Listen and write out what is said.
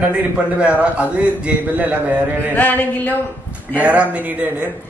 ഇരിപ്പുണ്ട് വേറെ, അത് ജേബിലല്ല, വേറെ ഇതാണെങ്കിലും വേറെ കമ്പനിയുടെയാണ്.